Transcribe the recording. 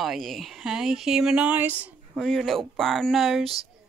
Are you? Hey, human eyes? With your little brown nose.